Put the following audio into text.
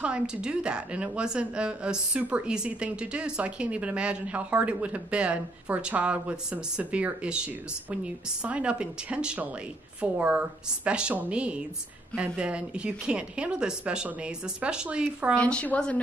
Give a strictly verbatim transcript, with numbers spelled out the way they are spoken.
Time to do that, and it wasn't a, a super easy thing to do, so I can't even imagine how hard it would have been for a child with some severe issues. When you sign up intentionally for special needs and then you can't handle those special needs, especially from... And she was a